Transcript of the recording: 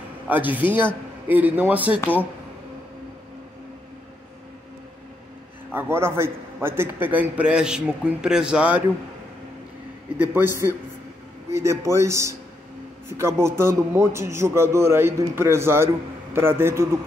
Adivinha? Ele não acertou. Agora vai ter que pegar empréstimo com o empresário e depois ficar botando um monte de jogador aí do empresário para dentro do